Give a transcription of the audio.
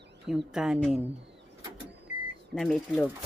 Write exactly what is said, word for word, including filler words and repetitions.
Yung kanin na may itlog.